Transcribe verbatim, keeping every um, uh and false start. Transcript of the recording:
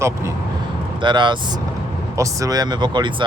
Stopni. Teraz oscylujemy w okolicach.